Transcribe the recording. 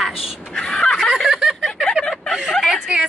Hash.